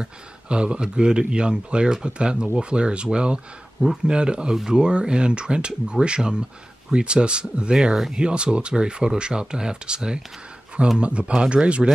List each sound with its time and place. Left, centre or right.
0.0 s speech: right